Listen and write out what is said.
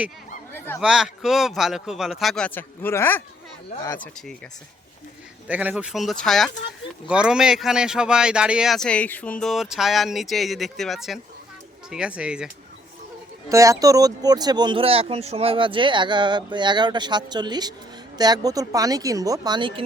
বাহ, খুব ভালো, খুব ভালো। থাকো, আচ্ছা ঘুরো। হ্যাঁ, আচ্ছা ঠিক আছে। তো এখানে খুব সুন্দর ছায়া, গরমে এখানে সবাই দাঁড়িয়ে আছে এই সুন্দর ছায়ার নিচে, এই যে দেখতে পাচ্ছেন, ঠিক আছে। এই যে তো এত রোদ পড়ছে বন্ধুরা, এখন সময় বাজে 11:47। তো এক বোতল পানি কিনবো, পানি কিনে।